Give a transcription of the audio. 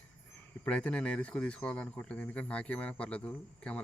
ఇప్పుడైతే నేను ఏ రిస్క్ తీసుకోవాలనుకోవట్లేదు, ఎందుకంటే నాకేమైనా పర్లేదు, కెమెరా.